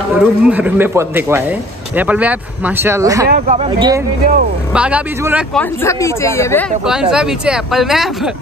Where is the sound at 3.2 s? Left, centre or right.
Centre.